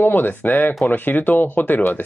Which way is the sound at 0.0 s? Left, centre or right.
Left.